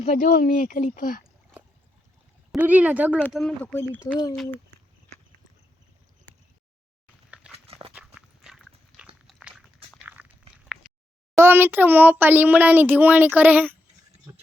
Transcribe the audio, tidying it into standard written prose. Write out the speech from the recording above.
જો મેં ખલીફા દૂધીનો ઢગલો તમે તો કોઈ દી જોયો નહીં હોય. તો મિત્રો, મોપા લીમડાની ધીવાણી કરે છે.